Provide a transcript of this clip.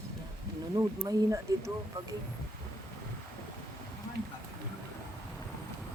Nunod, mahina dito. Pag.